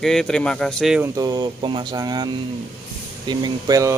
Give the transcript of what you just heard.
Oke, terima kasih untuk pemasangan timing belt.